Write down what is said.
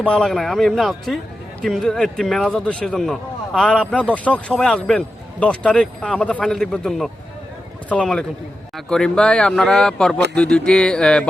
ভালো লাগে না, আমি এমনি আসছি টিম ম্যানেজারদের সেজন্য। আর আপনারা দর্শক সবাই আসবেন 10 তারিখ আমাদের ফাইনাল দেখবার জন্য। আসসালামু আলাইকুম। করিম ভাই, আপনারা পরপর দুইটি।